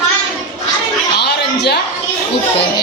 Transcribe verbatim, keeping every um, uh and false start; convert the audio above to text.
ஆரஞ்சா முப்பது.